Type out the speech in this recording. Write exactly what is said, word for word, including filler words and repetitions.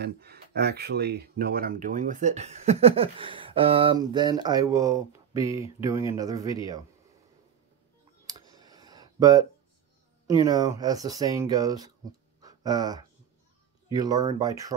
And actually know what I'm doing with it, um, then I will be doing another video. But, you know, as the saying goes, uh, you learn by trial.